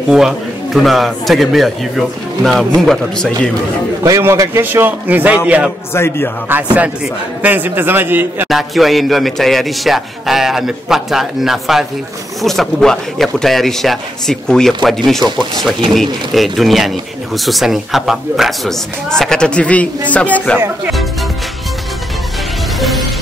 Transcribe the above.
Kuwa tunategemea hivyo na Mungu atatusaidia iwe hivyo. Kwa hiyo mwaka kesho ni zaidi ya hapo. Zaidi ya hapo. Asante mpenzi mtazamaji, na akiwa yeye ndio ametayarisha, amepata nafasi, fursa kubwa ya kutayarisha siku ya kuadhimishwa kwa Kiswahili duniani, hususan hapa Brussels. Sakata TV, subscribe.